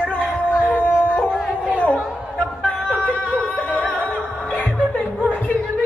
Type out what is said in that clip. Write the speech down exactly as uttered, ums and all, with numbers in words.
รู้ กับตา ไม่เป็นความจริงนะ